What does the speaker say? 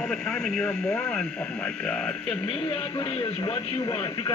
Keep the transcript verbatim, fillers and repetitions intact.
All the time, and you're a moron. Oh, my God. If mediocrity is what you want, You got.